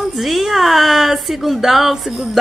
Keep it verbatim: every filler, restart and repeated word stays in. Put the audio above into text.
Bom dia! Segundão, segundão.